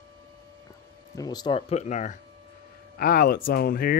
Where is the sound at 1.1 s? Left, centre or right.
Centre.